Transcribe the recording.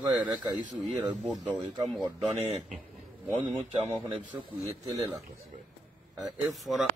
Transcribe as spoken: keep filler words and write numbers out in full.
Yɛrɛ ka Isu, i yɛrɛ b'o dɔn, i ka mɔgɔ dɔnnen ye. Mɔgɔ ninnu caman fana, i bɛ se k'u ye télé la. E fɔra.